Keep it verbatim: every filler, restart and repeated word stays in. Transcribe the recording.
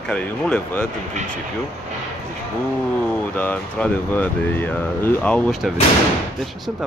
Care eu nu le văd în principiu. Zici, bu, dar într-adevăr, e, au ăștia vedere. Deci sunt.